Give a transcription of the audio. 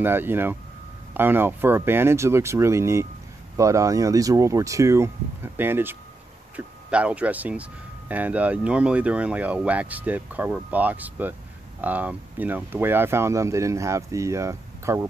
That, you know, I don't know, for a bandage it looks really neat. But you know, these are World War II bandage battle dressings, and normally they're in like a wax dip cardboard box, but you know, the way I found them, they didn't have the cardboard.